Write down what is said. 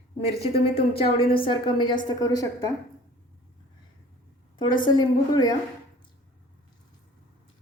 मिरची तुम्ही तुमच्या आवडीनुसार कमी जास्त करू शकता. थोडंसं लिंबू पिळूया.